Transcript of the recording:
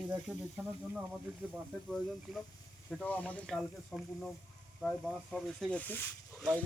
র্যাকে বেছানোর জন্য আমাদের যে বাঁশের প্রয়োজন ছিল সেটাও আমাদের কালকে সম্পূর্ণ প্রায় বাঁশ সব এসে গেছে। বাইরে।